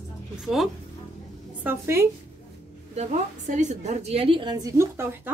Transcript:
مفهوم؟ صافي. دابا ساليت الظهر ديالي، غنزيد نقطة واحدة.